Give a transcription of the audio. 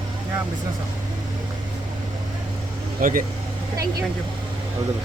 ഞാൻ ബിസിനസ്സാണ്. Okay. Thank you. Thank you. All the best.